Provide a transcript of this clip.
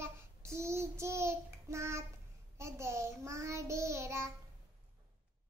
कीजे नाथ हृदय महाडेरा।